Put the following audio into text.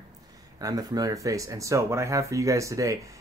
And I'm the familiar face. And so what I have for you guys today